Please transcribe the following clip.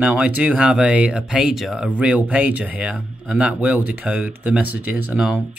Now I do have a pager, a real pager here, and that will decode the messages, and I'll